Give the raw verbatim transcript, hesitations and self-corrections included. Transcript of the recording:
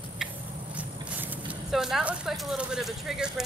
So and that looks like a little bit of a trigger for